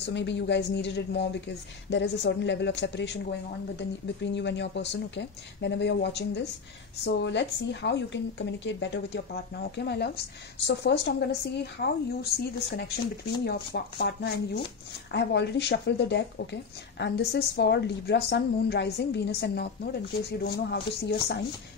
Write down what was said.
So maybe you guys needed it more because there is a certain level of separation going on between you and your person, okay, whenever you're watching this. So let's see how you can communicate better with your partner, okay, my loves. So first I'm going to see how you see this connection between your partner and you. I have already shuffled the deck, okay, and this is for Libra, Sun, Moon, Rising, Venus and North Node, in case you don't know how to see your sign.